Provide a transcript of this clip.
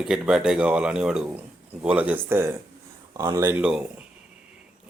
Cricket బ్యాటే కావాలని వాడు గోల చేస్తే ఆన్లైన్లో.